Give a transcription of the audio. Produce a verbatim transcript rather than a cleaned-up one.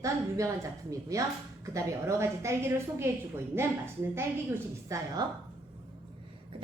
유명한 작품이고요. 그 다음에 여러 가지 딸기를 소개해주고 있는 맛있는 딸기 교실 있어요.